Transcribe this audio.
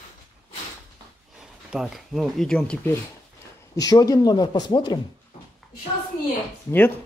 Так, ну идем теперь. Еще один номер посмотрим? Сейчас нет. Нет?